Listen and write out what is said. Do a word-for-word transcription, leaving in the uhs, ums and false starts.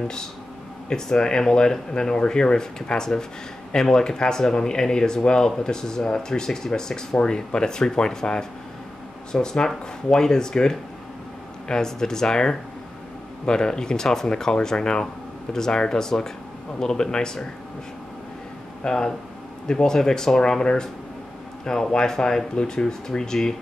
It's the AMOLED, and then over here we have capacitive. AMOLED capacitive on the N eight as well, but this is uh, three sixty by six forty, but at three point five. So it's not quite as good as the Desire, but uh, you can tell from the colors right now, the Desire does look a little bit nicer. Uh, they both have accelerometers, uh, Wi-Fi, Bluetooth, three G.